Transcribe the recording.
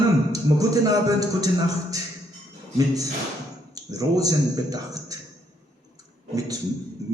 뭐 Guten Abend, gute Nacht, mit Rosen bedacht, mit.